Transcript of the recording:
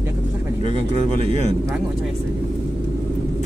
Dia akan keras balik. Dia akan keras balik kan? Rangup macam biasa je.